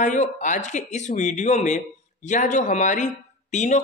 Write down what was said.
भाइयों, आज के इस वीडियो में यह जो हमारी तीनों